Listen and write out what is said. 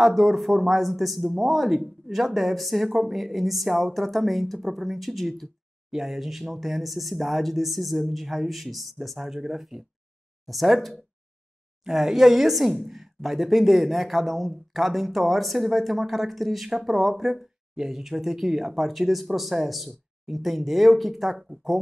A dor for mais no tecido mole, já deve-se iniciar o tratamento propriamente dito. E aí a gente não tem a necessidade desse exame de raio-x, dessa radiografia. Tá certo? E aí, assim, vai depender, né? Cada entorse ele vai ter uma característica própria e aí a gente vai ter que, a partir desse processo, entender o que está, como